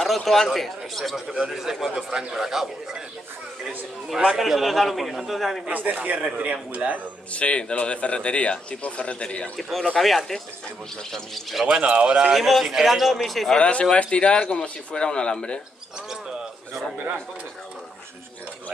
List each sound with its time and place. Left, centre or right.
0.0 s a man's voice: centre
4.4 s a man's voice: centre
5.7 s a man's voice: right
7.3 s speech: left
9.6 s a man's voice: centre
11.6 s a man's voice: centre
12.3 s a man's voice: centre
13.6 s speech: left
16.1 s bird: centre